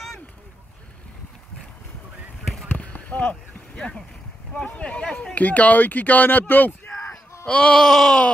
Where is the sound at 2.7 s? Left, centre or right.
Left.